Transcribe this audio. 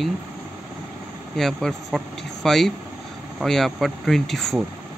यहाँ पर 45 और यहाँ पर 24।